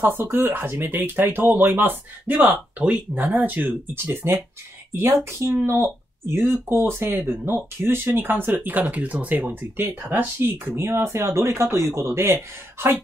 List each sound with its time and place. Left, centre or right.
0.0 s speech: right
5.4 s speech: right